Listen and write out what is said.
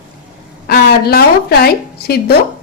আর লাউ প্রায় সিদ্ধ।